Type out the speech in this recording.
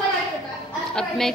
अब मैं।